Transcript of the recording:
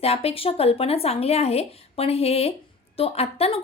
त्यापेक्षा कल्पना चांगली आहे, पण हे तो आत्ता नको.